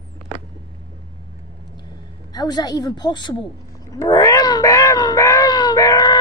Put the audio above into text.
How is that even possible?